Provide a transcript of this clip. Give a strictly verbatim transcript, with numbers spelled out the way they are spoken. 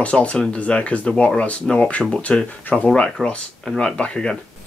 All cylinders there, because the water has no option but to travel right across and right back again.